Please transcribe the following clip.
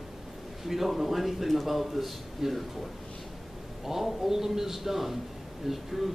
We don't know anything about this inner court. All Oldham has done is prove